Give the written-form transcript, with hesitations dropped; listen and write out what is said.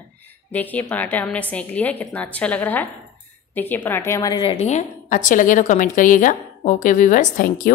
देखिए पराठे हमने सेंक लिया है, कितना अच्छा लग रहा है। देखिए पराठे हमारे रेडी हैं। अच्छे लगे तो कमेंट करिएगा। Okay viewers, thank you.